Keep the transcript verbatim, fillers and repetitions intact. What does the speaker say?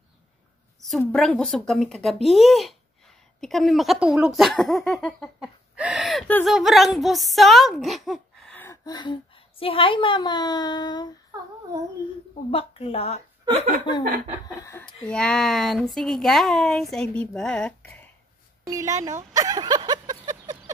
Sobrang busog kami kagabi. Di kami makatulog sa sa sobrang busog. Say hi, Mama. Hi. Bakla. Yan. Sige guys, I'll be back. Nila, no?